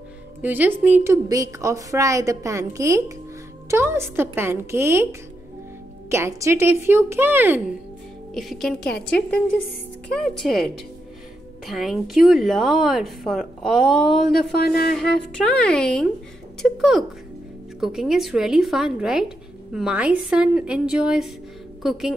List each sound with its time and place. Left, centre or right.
0.4 s a woman's voice: centre
6.0 s a woman's voice: centre
10.4 s speech: centre
14.6 s speech: left
15.0 s speech: centre